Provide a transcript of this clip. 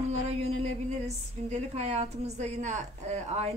Konulara yönelebiliriz. Gündelik hayatımızda yine aile.